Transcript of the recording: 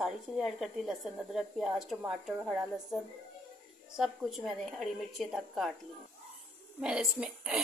सारी चीज़ें ऐड करती, लहसुन, अदरक, प्याज, टमाटर, हरा लहसुन, सब कुछ मैंने हरी मिर्ची तक काट ली। मैंने इसमें।